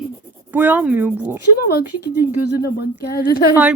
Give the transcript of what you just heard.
Boyanmıyor bu. Şuna bak, şu kedinin gözüne bak, geldiler. Hayır.